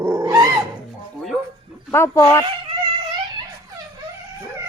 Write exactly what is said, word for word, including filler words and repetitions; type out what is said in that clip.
เป้าปอด.